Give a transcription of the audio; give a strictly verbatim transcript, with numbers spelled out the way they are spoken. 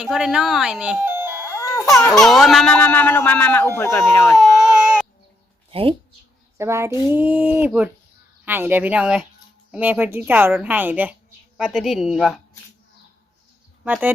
คนน้อยๆนี่ โอ้ยมามามามามาลงมามามาอุ้มเพิ่นก่อนพี่น้องเอ้ย เฮ้ย สบายดีพุ่น ให้เด้อพี่น้องเอ้ยแม่เพิ่นกินข้าวรถให้เด้อว่าแต่ดินบ่ ว่าแต่